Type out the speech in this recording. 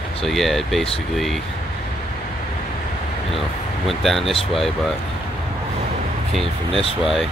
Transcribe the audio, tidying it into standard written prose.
So yeah, it basically, you know, went down this way, but came from this way.